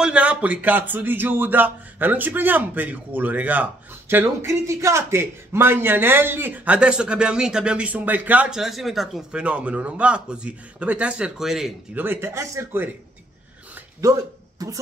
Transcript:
Il Napoli, cazzo di Giuda, ma non ci prendiamo per il culo, regà. Cioè, non criticate Magnanelli adesso che abbiamo vinto, abbiamo visto un bel calcio, adesso è diventato un fenomeno. Non va così. Dovete essere coerenti, dovete essere coerenti.